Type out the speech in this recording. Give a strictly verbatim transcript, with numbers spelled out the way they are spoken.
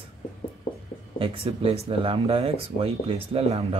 X பிளேஸில் lambda X, Y பிளேஸில் lambda.